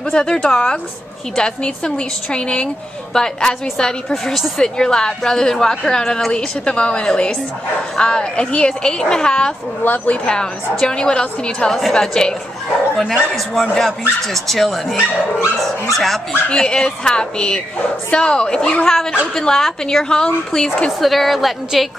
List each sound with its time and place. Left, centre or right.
0.1 s a woman's voice: centre
9.8 s a woman's voice: left
10.2 s a woman's voice: centre
12.9 s speech: centre
16.5 s a woman's voice: centre
21.0 s speech: centre